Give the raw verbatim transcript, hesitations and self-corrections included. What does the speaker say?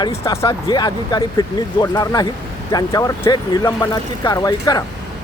चाळीस तासात जे अधिकारी फिटनेस जोडणार नाहीत त्यांच्यावर थेट निलंबनाची कारवाई करा.